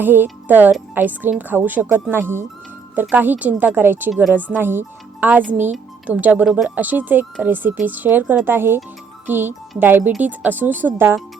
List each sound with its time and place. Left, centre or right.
0.0 s a child's voice: centre